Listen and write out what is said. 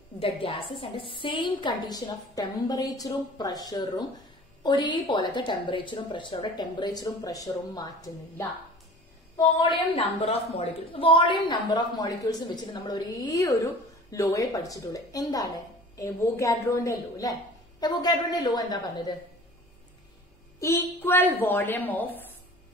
The gases and same condition of ടെമ്പറേച്ചറും പ്രഷറും, ഒരേപോലത്തെ ടെമ്പറേച്ചറും പ്രഷറും, അവിടെ ടെമ്പറേച്ചറും പ്രഷറും മാറ്റുന്നില്ല. Volume, number of molecules. Volume, number of molecules വെച്ചിട്ട് നമ്മൾ ഒരേ ഒരു ലോയെ പഠിച്ചിട്ടുള്ളൂ. എന്താണ്? എവോഗാഡ്രോന്റെ ലോ, അല്ലെ? എവോഗാഡ്രോന്റെ ലോ എന്താ പറഞ്ഞത്? Equal volume of